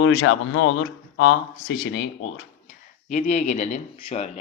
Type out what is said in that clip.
Doğru cevabım ne olur? A seçeneği olur. 7'ye gelelim. Şöyle.